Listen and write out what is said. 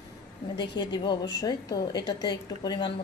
আমি দেখিয়ে দিব অবশ্যই। তো এটাতে একটু পরিমাণ।